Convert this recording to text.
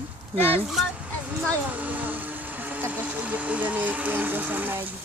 Nem. Ez nagyon jó. A fekete ugyanígy ilyen gyorsan megy.